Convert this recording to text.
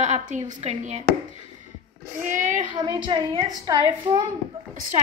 आपने यूज़ करनी है। फिर हमें चाहिए स्टायरोफोम।